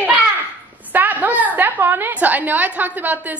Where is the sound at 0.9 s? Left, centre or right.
Right.